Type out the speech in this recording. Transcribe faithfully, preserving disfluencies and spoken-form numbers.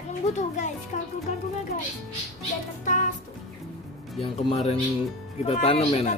Nunggu tuh guys, kangkung-kangkungnya guys. Dan netas tuh. Yang kemarin kita tanam ya, Nat.